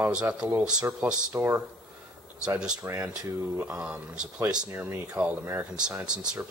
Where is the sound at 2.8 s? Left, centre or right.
Right.